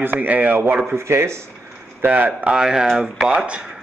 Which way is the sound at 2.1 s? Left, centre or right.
Right.